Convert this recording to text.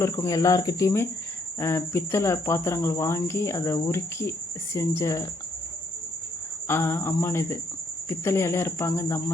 இருக்கவங்க எல்லாருக்கிட்டேயுமே பித்தளை பாத்திரங்கள் வாங்கி அதை உருக்கி செஞ்ச அம்மன் இது. பித்தளையாலே இருப்பாங்க இந்த அம்மன்.